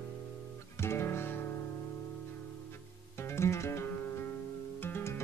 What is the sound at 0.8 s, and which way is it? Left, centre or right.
Music, left.